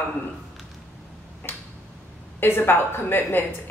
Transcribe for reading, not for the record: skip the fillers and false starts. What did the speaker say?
is about commitment.